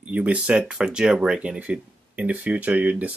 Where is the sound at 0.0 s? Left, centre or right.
Right.